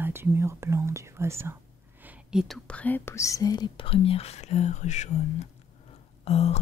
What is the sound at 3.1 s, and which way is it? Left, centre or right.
Speech, left.